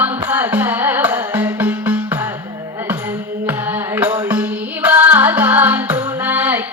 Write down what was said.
ഭഗവതി കഥനങ്ങളൊഴിവാകാൻ തുണ.